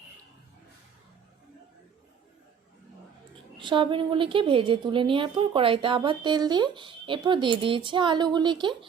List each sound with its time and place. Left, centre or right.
3.6 s a woman's voice: centre